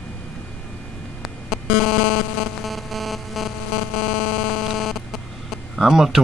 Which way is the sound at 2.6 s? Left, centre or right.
Centre.